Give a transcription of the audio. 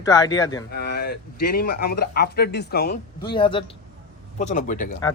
একটু আইডিয়া দেন। ডেনিম আমাদের after discount 2095 টাকা।